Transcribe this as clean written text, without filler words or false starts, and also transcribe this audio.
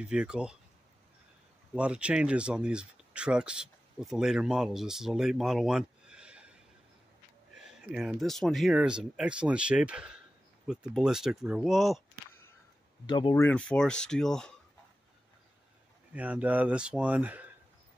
Vehicle. A lot of changes on these trucks with the later models. This is a late model one. And this one here is in excellent shape with the ballistic rear wall, double reinforced steel. And this one